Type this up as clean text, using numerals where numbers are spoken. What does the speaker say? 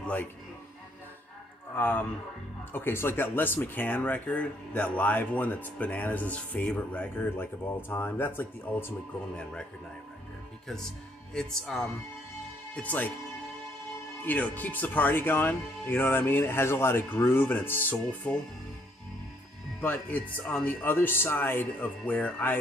Like, okay, so like that Les McCann record, that live one, that's Bananas' favorite record, like of all time. That's like the ultimate grown man record night record because it's like, you know, it keeps the party going. You know what I mean? It has a lot of groove and it's soulful, but it's on the other side of where I